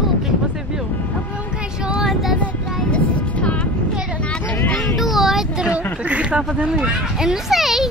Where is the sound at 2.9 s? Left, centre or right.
Left.